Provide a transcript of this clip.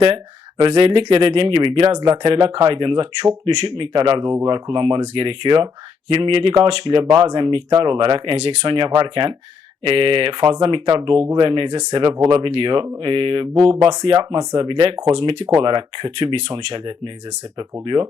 Özellikle dediğim gibi biraz laterale kaydığınızda çok düşük miktarlar dolgular kullanmanız gerekiyor. 27 gauge bile bazen miktar olarak enjeksiyon yaparken fazla miktar dolgu vermenize sebep olabiliyor. Bu bası yapmasa bile kozmetik olarak kötü bir sonuç elde etmenize sebep oluyor.